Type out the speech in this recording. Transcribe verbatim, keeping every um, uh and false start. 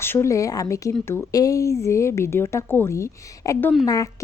আসলে আমি কিন্তু এই যে ভিডিওটা করি একদম না।